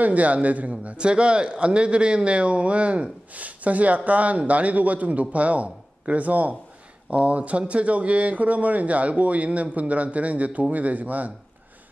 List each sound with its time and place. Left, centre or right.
0.0 s speech: right